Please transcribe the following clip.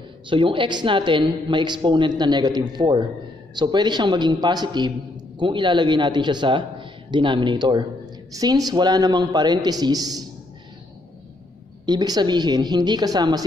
So yung x natin may exponent na negative 4. So pwede siyang maging positive kung ilalagay natin siya sa denominator. Since wala namang parenthesis, ibig sabihin hindi kasama si